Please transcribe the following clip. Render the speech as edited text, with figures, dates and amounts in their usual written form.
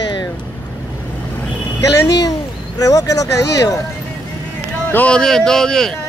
Que Lenín revoque lo que dijo. Todo bien, todo bien.